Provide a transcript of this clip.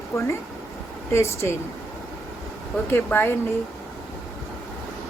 కొని టేస్ట్ చేయండి. Okay, bye అండి.